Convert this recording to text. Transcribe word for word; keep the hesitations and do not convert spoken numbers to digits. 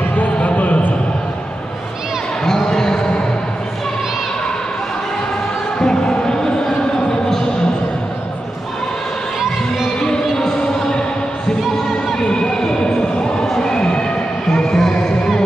Готовятся. Балл красному. Так, на ковер номер два приглашается. Сергей Ярослав, семнадцать лет, готовится. сто пять секунд.